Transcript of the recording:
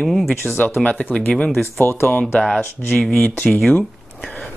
Which is automatically given, this photon-gvtu.